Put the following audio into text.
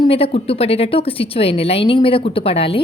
మీద కుట్టు పడేటట్టు ఒక స్టిచ్ వేయండి. లైనింగ్ మీద కుట్టు పడాలి.